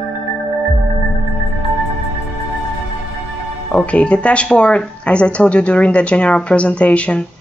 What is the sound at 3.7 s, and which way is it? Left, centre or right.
A woman's voice, left.